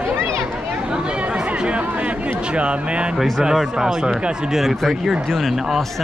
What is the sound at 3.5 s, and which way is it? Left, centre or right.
Speech, centre.